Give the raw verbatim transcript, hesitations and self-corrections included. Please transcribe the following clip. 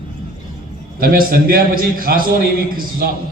તમે સંધ્યા પછી ખાશો ને એવી.